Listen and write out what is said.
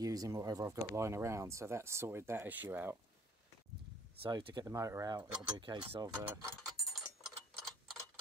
Using whatever I've got lying around, so that's sorted that issue out. So to get the motor out, it'll be a case of